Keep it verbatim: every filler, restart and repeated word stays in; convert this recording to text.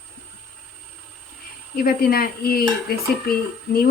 ಇವತ್ತಿನ ಈ ರೆಸಿಪಿ ನೀವು.